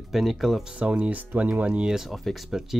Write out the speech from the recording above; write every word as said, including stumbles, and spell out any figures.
Pinnacle of Sony's twenty-one years of expertise.